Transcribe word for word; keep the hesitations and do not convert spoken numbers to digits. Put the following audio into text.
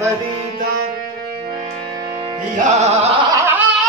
फरीदा या।